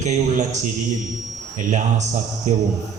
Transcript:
യുള്ള ചിരിയിൽ എല്ലാ സത്യവും.